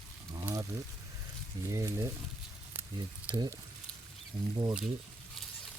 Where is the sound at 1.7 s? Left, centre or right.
Right.